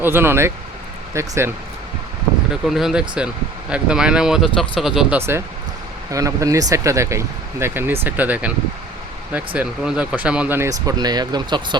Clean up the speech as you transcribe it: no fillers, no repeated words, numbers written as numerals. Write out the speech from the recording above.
ওজন অনেক, দেখছেন এটা কন্ডিশন দেখছেন, একদম আয়নার মতো চকচকা জ্বলতেছে। এখন আপনাদের নিচ সাইডটা দেখাই, দেখেন নিচ সাইডটা দেখেন, দেখছেন কোনো জায়গায় ঘষা মাজা নেই, স্পট নেই, একদম চকচক।